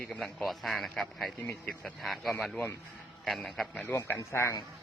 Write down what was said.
ที่กำลังก่อสร้างนะครับ ใครที่มีจิตศรัทธาก็มาร่วมกันนะครับ มาร่วมกันสร้าง